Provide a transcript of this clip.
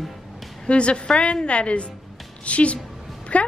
Who's a friend that is, she's kind